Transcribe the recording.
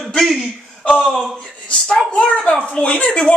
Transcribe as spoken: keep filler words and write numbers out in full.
Beatty. Um, stop worrying about Floyd. You need to be worried.